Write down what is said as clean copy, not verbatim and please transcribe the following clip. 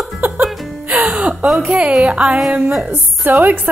Okay, I am so excited.